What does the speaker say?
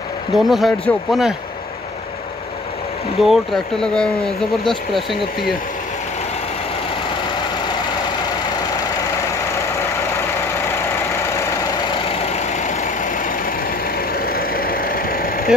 दोनों साइड से ओपन है, दो ट्रैक्टर लगाए हुए हैं, ज़बरदस्त प्रेसिंग होती है। ये।